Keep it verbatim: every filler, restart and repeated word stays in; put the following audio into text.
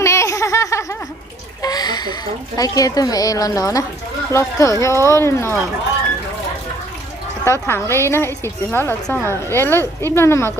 Nè. Cái kia tôi mẹ là nó nè, lót thở cho nó. Tao thẳng đi nó, ít xịt nó là xong rồi. Cái ít lần mà.